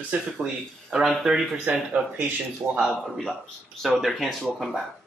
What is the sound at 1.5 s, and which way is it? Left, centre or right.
Speech, right.